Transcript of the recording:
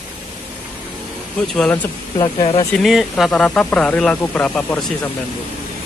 Bu, jualan seblak daerah sini rata-rata per hari laku berapa porsi sampean, Bu?